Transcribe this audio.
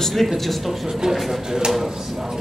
Sleep, it just stops working after.